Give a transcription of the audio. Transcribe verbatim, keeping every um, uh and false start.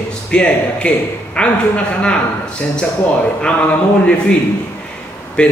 Spiega che anche una canaglia senza cuore ama la moglie e i figli.